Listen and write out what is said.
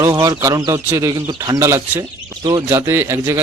হওয়ার কারণটা হচ্ছে এদের কিন্তু ঠান্ডা লাগছে, তো যাতে এক জায়গায়।